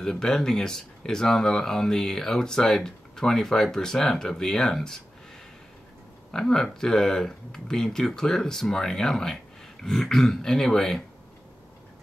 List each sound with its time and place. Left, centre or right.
0.0 s speech: centre
6.3 s speech: centre